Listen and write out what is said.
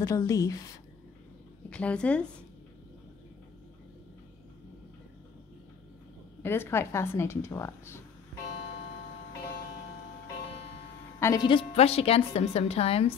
Little leaf. It closes. It is quite fascinating to watch. And if you just brush against them sometimes,